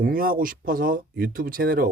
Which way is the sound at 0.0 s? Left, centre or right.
Right.